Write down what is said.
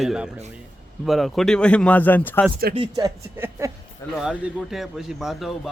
આપણે હોઈએ. બરાબર, ખોટી પછી માઝાન છાસ ચડી જાય છે. હેલો, હાર્દિક ઉઠે પછી માધવ.